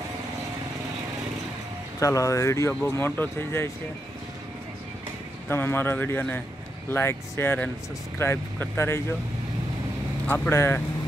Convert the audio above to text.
ચાલો, હવે વિડીયો બહુ મોટો થઈ જાય છે. તમે મારા વિડીયોને like, share and subscribe કરતા રહેજો. આપણે.